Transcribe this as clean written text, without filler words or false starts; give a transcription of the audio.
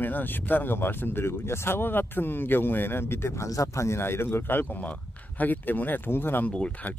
쉽다는 거 말씀드리고, 이제 사과 같은 경우에는 밑에 반사판이나 이런 걸 깔고 막 하기 때문에 동서남북을 다.